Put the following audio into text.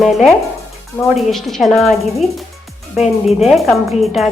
ಮೇಲೆ ನೋಡಿ ಎಷ್ಟು ಚೆನ್ನಾಗಿ ಬೆಂದಿದೆ ಕಂಪ್ಲೀಟಾಗಿ.